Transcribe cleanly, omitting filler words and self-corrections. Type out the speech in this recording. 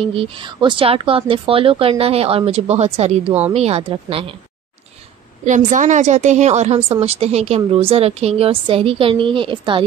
उस चार्ट को आपने फॉलो करना है और मुझे बहुत सारी दुआओं में याद रखना है। रमज़ान आ जाते हैं और हम समझते हैं कि हम रोज़ा रखेंगे और सहरी करनी है, इफ्तारी।